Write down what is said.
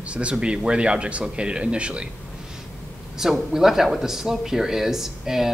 So this would be where the object's located initially. So we left out what the slope here is, and